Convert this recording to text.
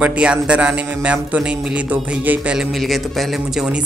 But ये अंदर आने में मैम तो नहीं मिली, दो भैया ही पहले मिल गए, तो पहले मुझे उन्हीं।